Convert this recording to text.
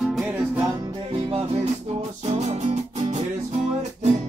Eres grande y majestuoso, eres fuerte.